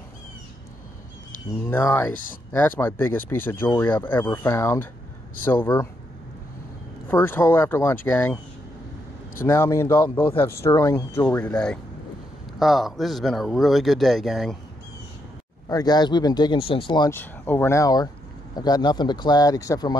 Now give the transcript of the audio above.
Nice. That's my biggest piece of jewelry I've ever found. Silver. First hole after lunch, gang. So now me and Dalton both have sterling jewelry today. Oh, this has been a really good day, gang. All right, guys, we've been digging since lunch, over an hour. I've got nothing but clad except for my